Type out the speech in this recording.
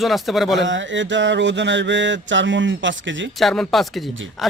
ওজন আসতে পারে বলেন? এটার ওজন আসবে 4 মণ 5 কেজি। 4 মণ 5 কেজি। জি।